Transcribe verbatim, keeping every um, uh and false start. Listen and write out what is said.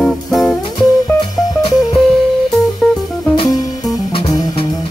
(no speech)